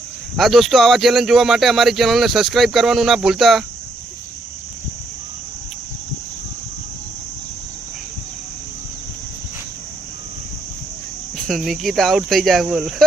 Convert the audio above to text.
હા દોસ્તો, આવા ચેલેન્જ જોવા માટે અમારી ચેનલને સબસ્ક્રાઈબ કરવાનું ના ભૂલતા. નિકિતા આઉટ થઈ જાય, બોલ.